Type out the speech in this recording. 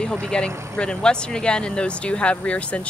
He'll be getting ridden Western again, and those do have rear cinch.